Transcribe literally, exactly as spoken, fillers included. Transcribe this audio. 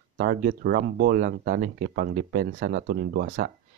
Target rumble lang tani kay pangdepensa nato ning duwasa.